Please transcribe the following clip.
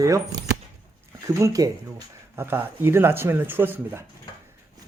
그분께 아까 이른 아침에는 추웠습니다.